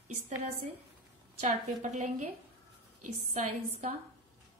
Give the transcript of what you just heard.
इस तरह से चार्ट पेपर लेंगे इस साइज का।